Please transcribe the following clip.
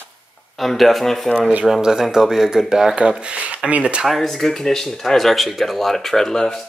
I'm definitely feeling these rims. I think they'll be a good backup. I mean, the tires are good condition. The tires are actually got a lot of tread left.